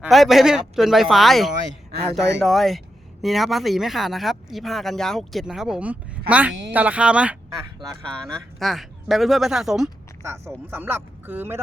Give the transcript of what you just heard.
เฮ้ยไปพี่เป็น Wi-Fi จอ Android นี่นะครับภาษีไม่ขาดนะครับ25 กันยา67นะครับผม มาแต่ราคามา อ่ะราคานะ อ่ะแบ่งเพื่อนๆไปสะสม สะสมสำหรับคือไม่